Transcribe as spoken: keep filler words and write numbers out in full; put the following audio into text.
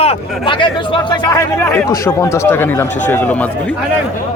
একুশশো পঞ্চাশ টাকা নিলাম শেষ হয়ে গেল মাছগুলি।